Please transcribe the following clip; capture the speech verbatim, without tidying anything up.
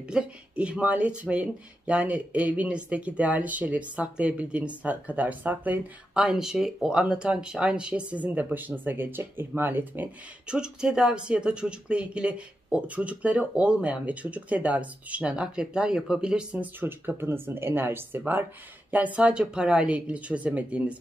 İhmal etmeyin. Yani evinizdeki değerli şeyleri saklayabildiğiniz kadar saklayın. Aynı şey o anlatan kişi, aynı şey sizin de başınıza gelecek. İhmal etmeyin. Çocuk tedavisi ya da çocukla ilgili o çocukları olmayan ve çocuk tedavisi düşünen akrepler yapabilirsiniz. Çocuk kapınızın enerjisi var. Yani sadece parayla ilgili çözemediğiniz